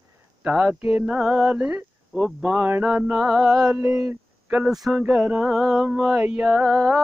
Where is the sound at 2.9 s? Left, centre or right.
Centre.